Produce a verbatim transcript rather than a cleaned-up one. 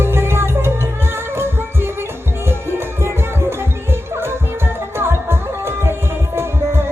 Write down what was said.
ตลอดเส้นทางของชีวิตนี้จะรักจะดีขอมีรักตลอดไป แสง